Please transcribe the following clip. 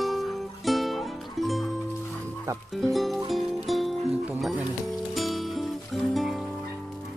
Mantap. Ini tomatnya nih.